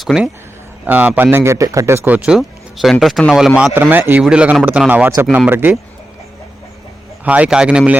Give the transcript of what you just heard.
పందెం కట్టేసుకోవచ్చు. So interest ఉన్న వాళ్ళు మాత్రమే ఈ వీడియోలో కనబడుతున్న నా వాట్సాప్ నెంబర్కి హాయ్ కాకినెమిలి.